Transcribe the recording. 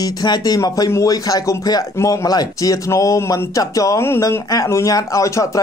ថ្ងៃទី21ខែកុម្ភៈមកម្ល៉េះ ជាថ្នូរមិនចាប់ចងនិងអនុញ្ញាតឲ្យឆក់ត្រី។